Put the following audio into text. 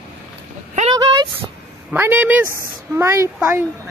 Hello guys, my name is My Pai.